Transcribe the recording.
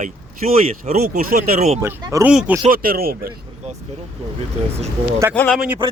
Чуєш? Руку що ти робиш? Руку що ти робиш? Будь ласка, руку від службового. Так вона мені.